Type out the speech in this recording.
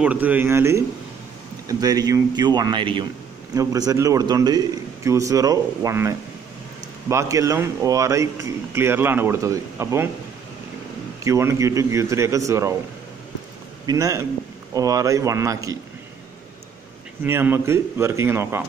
കൊടുത്തു കഴിഞ്ഞാൽ എന്തായിരിക്കും? Q1 ആയിരിക്കും. പ്രിസെറ്റിൽ കൊടുത്തോണ്ട് Q0 1, ബാക്കിയെല്ലാം ORI ക്ലിയറിലാണ് കൊടുത്തത്. അപ്പം Q1 Q2 Q3 ഒക്കെ 0 ആവും. പിന്നെ ORI 1 ആക്കി. ഇനി നമുക്ക് വർക്കിംഗ് നോക്കാം.